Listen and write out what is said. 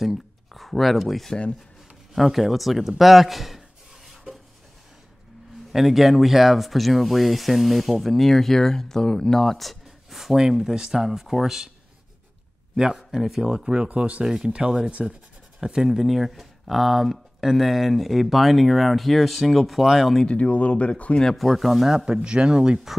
Incredibly thin. Okay, let's look at the back. And again, we have presumably a thin maple veneer here, though not flamed this time, of course. Yep, and if you look real close there, you can tell that it's a thin veneer. And then a binding around here, single ply. I'll need to do a little bit of cleanup work on that, but generally